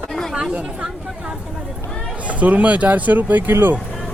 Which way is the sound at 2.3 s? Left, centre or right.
Right.